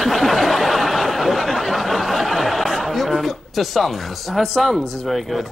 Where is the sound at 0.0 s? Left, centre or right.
Centre.